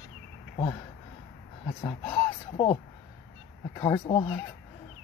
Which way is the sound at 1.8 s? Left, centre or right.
Centre.